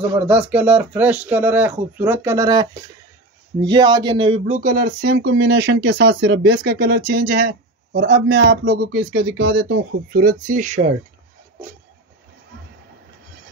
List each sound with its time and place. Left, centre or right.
0.3 s speech: centre; by 10.9 s right